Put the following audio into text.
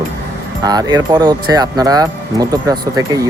আর এরপরে হচ্ছে আপনারা মধ্যপ্রাচ্য থেকে।